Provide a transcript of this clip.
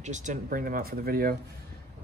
Just didn't bring them out for the video.